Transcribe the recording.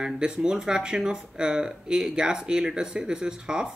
And this mole fraction of gas A, let us say this is half.